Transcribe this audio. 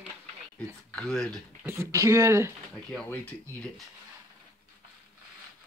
It's good. It's good. I can't wait to eat it.